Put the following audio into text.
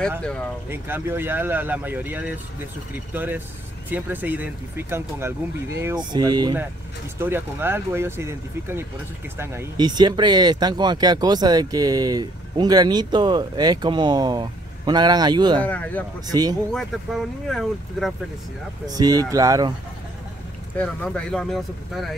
En cambio ya la mayoría de suscriptores siempre se identifican con algún video, con alguna historia, con algo, ellos se identifican y por eso es que están ahí. Y siempre están con aquella cosa de que un granito es como una gran ayuda. Una gran ayuda, porque un juguete para un niño es una gran felicidad. Pero, sí, claro. Pero no, hombre, ahí los amigos suscriptores, ahí.